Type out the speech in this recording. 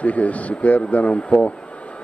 Che si perdano un po'